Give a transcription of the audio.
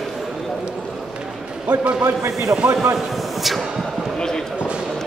Pojď, pojď, pojď, Pepino, pojď, pojď.